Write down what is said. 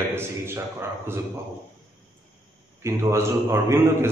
চিকিৎসা কৰাৰ সুযোগ পাব। কিন্তু অৰবিন্দ।